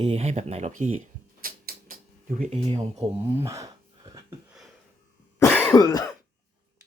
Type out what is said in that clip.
ให้แบบไหนเหรอพี่ UVA ของผม